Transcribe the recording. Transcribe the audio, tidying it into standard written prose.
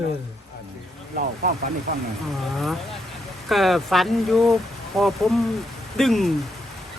เล่าความฝันให้ฟังหน่อย อ๋อ ก็ฝันอยู่พอผมดึง